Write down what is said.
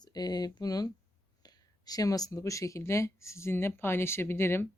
Bunun şemasını bu şekilde sizinle paylaşabilirim.